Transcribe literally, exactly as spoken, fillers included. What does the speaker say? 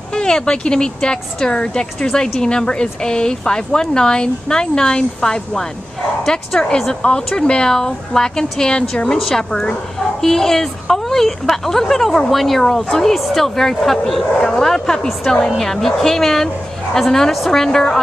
Hey, I'd like you to meet Dexter. Dexter's I D number is A five one nine nine nine five one. Dexter is an altered male, black and tan German Shepherd. He is only about a little bit over one year old, so he's still very puppy. Got a lot of puppy still in him. He came in as an owner surrender.